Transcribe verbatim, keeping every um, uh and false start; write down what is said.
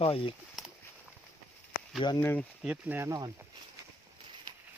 ก็อีก เดือนหนึ่งติดแน่นอน